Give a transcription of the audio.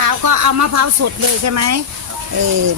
ร้าวก็เอามะพร้าวสดเลยใช่ไหมเออ